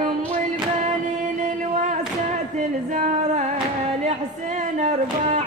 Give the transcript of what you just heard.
أم البنين الواسات الزهرة لحسين أربع.